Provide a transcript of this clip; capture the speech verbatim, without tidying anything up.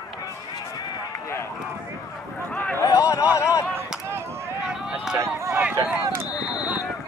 Hey, on, on, on. Nice check. Nice check.